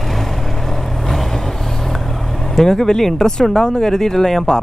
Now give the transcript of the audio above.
നിങ്ങൾക്ക് വലിയ ഇൻട്രസ്റ്റ് ഉണ്ടാവുമെന്ന് കരുതിയിട്ടല്ല ഞാൻ.